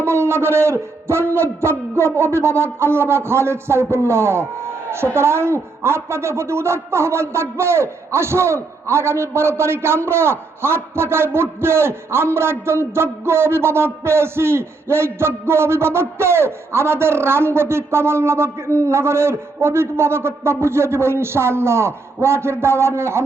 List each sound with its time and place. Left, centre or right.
0.0 s a man's voice: right